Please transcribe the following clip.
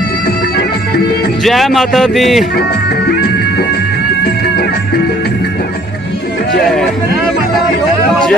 जय माता दी। जय।